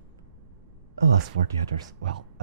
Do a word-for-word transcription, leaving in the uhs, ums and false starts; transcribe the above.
Alas for the others, well,